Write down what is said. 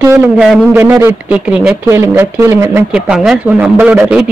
கேளுங்க, நீங்கள் என்ன ரேட் கேட்குறீங்க கேளுங்க கேளுங்கன்னு தான் கேட்பாங்க. ஸோ நம்மளோட ரேட்.